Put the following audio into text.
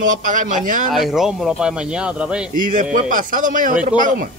Va a pagar mañana. Hay romo, lo va a pagar mañana otra vez. Y después pasado mañana otro pago más.